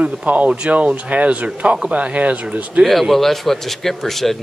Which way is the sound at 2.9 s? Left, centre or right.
Centre.